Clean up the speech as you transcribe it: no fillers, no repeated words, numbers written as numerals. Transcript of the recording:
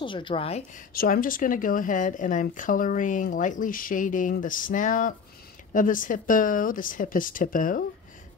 Are dry, so I'm just going to go ahead and I'm coloring, lightly shading the snout of this hippo, this hippest hippo.